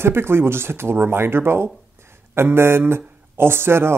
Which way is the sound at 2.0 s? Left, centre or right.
Right.